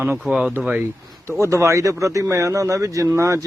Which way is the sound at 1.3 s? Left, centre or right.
Right.